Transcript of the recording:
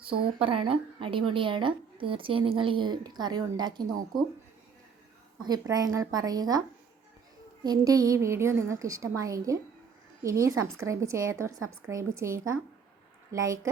സൂപ്പറാണ്, അടിപൊളിയാണ്. തീർച്ചയായും നിങ്ങൾ ഈ കറി ഉണ്ടാക്കി നോക്കൂ, അഭിപ്രായങ്ങൾ പറയുക. എൻ്റെ ഈ വീഡിയോ നിങ്ങൾക്ക് ഇഷ്ടമായെങ്കിൽ ഇനിയും സബ്സ്ക്രൈബ് ചെയ്യാത്തവർ സബ്സ്ക്രൈബ് ചെയ്യുക, ലൈക്ക്.